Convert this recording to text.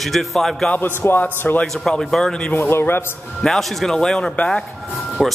She did 5 goblet squats. Her legs are probably burning even with low reps. Now she's gonna lay on her back or a